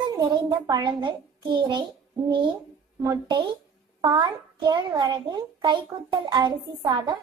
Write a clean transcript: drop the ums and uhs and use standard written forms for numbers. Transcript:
நிறைந்த பழங்கள், கீரை, மீன், முட்டை, பால், கேழ்வரகு, கைக்குத்தல் அரிசி சாதம்.